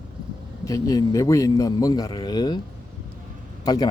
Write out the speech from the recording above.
이 내부에 있는 뭔가를 발견.